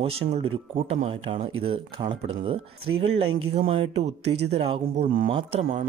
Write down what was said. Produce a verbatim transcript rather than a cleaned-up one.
കോശങ്ങളുടെ ഒരു കൂട്ടമായിട്ടാണ് ഇത് കാണപ്പെടുന്നത്. സ്ത്രീകൾ ലൈംഗികമായിട്ട് ഉത്തേജിതരാകുമ്പോൾ മാത്രമാണ്.